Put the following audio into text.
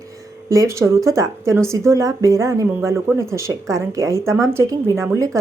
Lab શરૂ થતાં તેનો સીધો લાભ બહેરા અને મૂંગા લોકોને થશે, કારણ કે અહીં તમામ ચેકિંગ વિનામૂલ્યે.